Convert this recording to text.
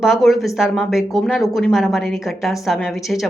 ભાગોળ વિસ્તારમાં બે કોમના લોકોની મારામારીની ઘટના સામે આવી છે.